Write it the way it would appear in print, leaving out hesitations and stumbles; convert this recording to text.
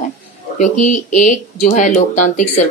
क्योंकि एक जो है लोकतांत्रिक।